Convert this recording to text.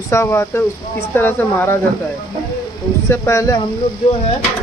घुसा हुआ था उसको किस तरह से मारा जाता है। तो उससे पहले हम लोग जो है।